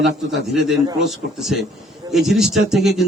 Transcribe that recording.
লবণাক্ততা ধীরে ধীরে ক্লোজ করতেছে। এই জিনিসটা থেকে।